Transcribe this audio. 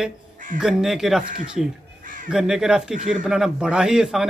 गन्ने के रस की खीर। गन्ने के रस की खीर बनाना बड़ा ही आसान।